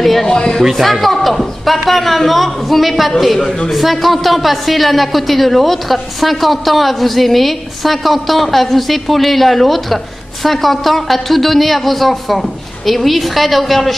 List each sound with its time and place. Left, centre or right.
0.0 s speech: centre
0.3 s speech: left
0.7 s speech: centre